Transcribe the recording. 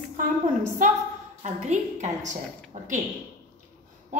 Components of agriculture. Okay.